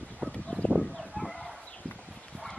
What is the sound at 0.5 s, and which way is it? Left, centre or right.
Chicken, right.